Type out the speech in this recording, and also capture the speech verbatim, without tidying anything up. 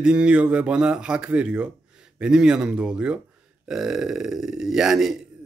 Dinliyor ve bana hak veriyor. Benim yanımda oluyor. Ee, yani.